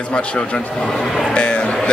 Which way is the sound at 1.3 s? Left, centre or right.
Left.